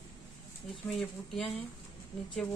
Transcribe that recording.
इसमें ये बूटियां हैं, नीचे वो।